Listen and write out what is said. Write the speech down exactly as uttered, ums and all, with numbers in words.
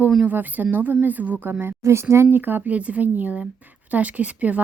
Наповнювався новими звуками. Весняні каплі дзвеніли, пташки співали.